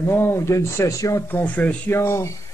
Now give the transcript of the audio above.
D'une session de confession.